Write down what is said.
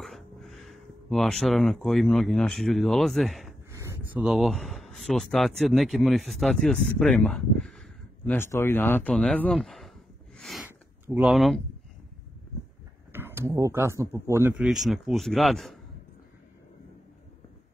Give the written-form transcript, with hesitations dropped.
Vašara na koji mnogi naši ljudi dolaze. Sad ovo su ostaci od neke manifestacije da se sprema nešto ovih dana, to ne znam. Uglavnom, ovo kasno popodne prilično je pust grad.